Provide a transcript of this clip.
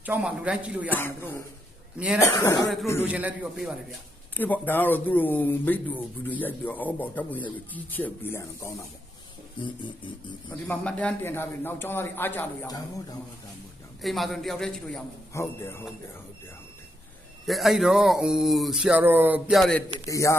ကျောင်းမှာလူတိုင်းကြည့်လို့ရအောင်သူတို့အမြဲတမ်းကြည့်လို့ရတယ်သူတို့လိုချင်လဲပြီးတော့ပေးပါတယ်ဗျ။ ဒီပေါ့ဒါကတော့သူတို့မိတ်တူဗီဒီယိုရိုက်ပြီးတော့အော်ပေါ့ဓာတ်ပုံရိုက်ပြီးကြီးချက်ပေးလိုက်တော့ကောင်းတာပေါ့။อืมอืมอืมอืม ဒီမှာမှတ်တမ်းတင်ထားပြီးနောက်ကျောင်းသားတွေအားကြလို့ရအောင် ဒါပေါ့ဒါပေါ့ဒါပေါ့ဒါပေါ့ အိမ်မှာဆိုရင်တယောက်တည်းကြည့်လို့ရမှာ ဟုတ်တယ်ဟုတ်တယ်ဟုတ်တယ်ဟုတ်တယ်ကဲအဲ့တော့ဟိုဆရာတော်ပြတဲ့တရား။